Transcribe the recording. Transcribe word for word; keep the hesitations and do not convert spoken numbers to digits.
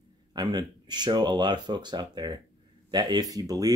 I'm gonna show a lot of folks out there that if you believe